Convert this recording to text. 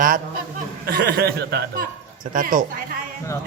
าร์ท สตาร์ท สตาร์โตะ สายไทย